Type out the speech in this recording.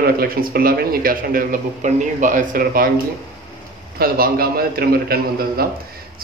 Collections ஃபுல்லாகவே நீங்கள் cash on டெலிவரியில் book பண்ணி சிலர் வாங்கி அது வாங்காமல் திரும்ப ரிட்டர்ன் வந்தது தான்.